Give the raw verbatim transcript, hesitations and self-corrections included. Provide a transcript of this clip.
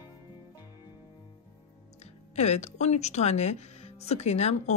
Evet, on üç tane sık iğnem